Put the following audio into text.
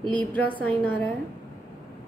Libra sign आ रहा है।